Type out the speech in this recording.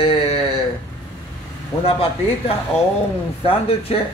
Una patita o un sándwich.